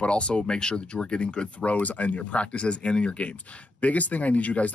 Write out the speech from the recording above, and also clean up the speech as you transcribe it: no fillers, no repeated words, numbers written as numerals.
But also make sure that you are getting good throws in your practices and in your games. Biggest thing I need you guys to